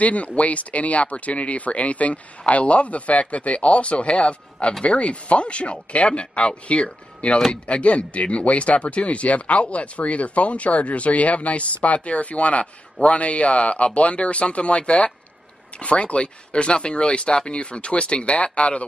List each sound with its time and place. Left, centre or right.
0.0 s speech: left